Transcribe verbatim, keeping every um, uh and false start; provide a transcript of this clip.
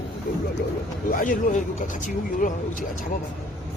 일로, 일로, 일로. 아니, 일로 와. 여기 같이 여기, 여기, 여기 잡아봐.